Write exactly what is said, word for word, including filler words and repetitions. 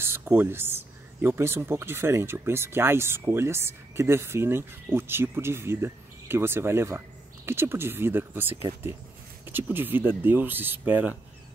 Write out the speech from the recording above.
Escolhas. Eu penso um pouco diferente. Eu penso que há escolhas que definem o tipo de vida que você vai levar. Que tipo de vida que você quer ter? Que tipo de vida Deus espera?